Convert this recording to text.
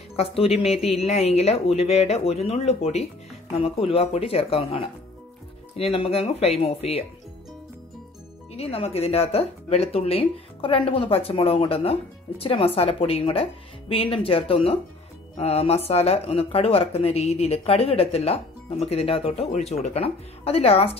കസ്തൂരി മേത്തി ഇല്ല എങ്കിൽ ഉലുവയുടെ ഒരു നുള്ളു പൊടി നമുക്ക് ഉലുവാപ്പൊടി ചേർക്കാവുന്നതാണ്. ഇനി നമുക്കങ്ങ് ഫ്ലെയിം ഓഫ് ചെയ്യാം. ഇനി നമുക്കിതിന്റെ അകത്ത് വെളുത്തുള്ളിയും 2-3 പച്ചമുളകും കൊണ്ടൊന്ന് ഇച്ചിരി മസാലപ്പൊടിയും കൂടെ വീണ്ടും ചേർത്തൊന്ന് മസാല ഒന്ന് കടുവറക്കുന്ന രീതിയിൽ, കടുകിടത്തില്ല, നമുക്കിതിന്റെ അകത്തോട്ട് ഒഴിച്ചു കൊടുക്കണം. അത് ലാസ്റ്റ്.